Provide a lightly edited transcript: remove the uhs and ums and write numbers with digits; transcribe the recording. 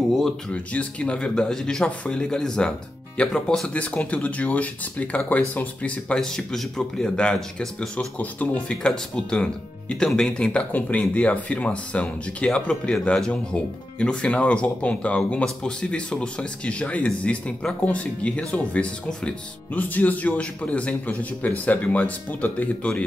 O outro diz que, na verdade, ele já foi legalizado. E a proposta desse conteúdo de hoje é te explicar quais são os principais tipos de propriedade que as pessoas costumam ficar disputando e também tentar compreender a afirmação de que a propriedade é um roubo. E no final eu vou apontar algumas possíveis soluções que já existem para conseguir resolver esses conflitos. Nos dias de hoje, por exemplo, a gente percebe uma disputa territorial.